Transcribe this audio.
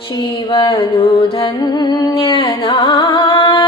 ಶಿವನು ಧನ್ಯನಾದನು.